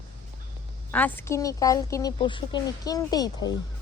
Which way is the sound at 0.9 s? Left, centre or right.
Centre.